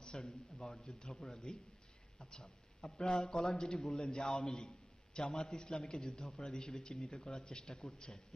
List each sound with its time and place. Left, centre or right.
0.0 s a sound: left
0.8 s a man's voice: left
1.1 s speech: centre
2.1 s a man's voice: left
6.6 s a man's voice: centre
7.2 s speech: centre